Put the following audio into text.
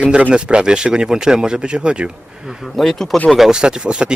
Drobne sprawy, jeszcze go nie włączyłem, może będzie chodził. No i tu podłoga, w ostatnich